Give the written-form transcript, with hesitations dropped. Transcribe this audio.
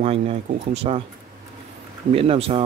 Hành này cũng không sao, miễn làm sao.